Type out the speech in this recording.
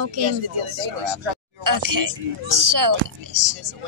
Smoking. Okay, so guys.